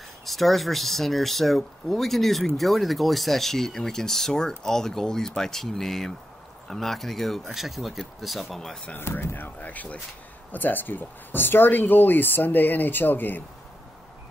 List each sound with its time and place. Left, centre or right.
0.2 s speech: centre
8.9 s speech: left
9.6 s speech: left